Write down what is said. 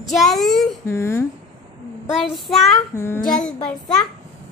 जल बरसा, जल बरसा।